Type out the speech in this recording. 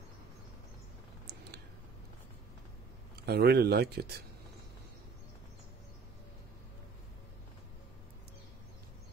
I really like it.